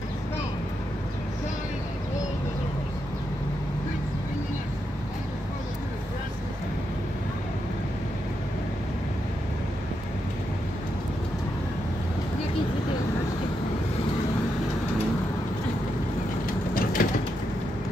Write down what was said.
Star, shine on all the heroes. Next in the nest,